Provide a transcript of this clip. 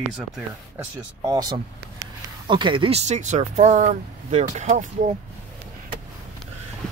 up there. That's just awesome. Okay, these seats are firm. They're comfortable.